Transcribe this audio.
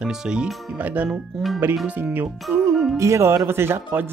Isso aí e vai dando um brilhozinho. E agora você já pode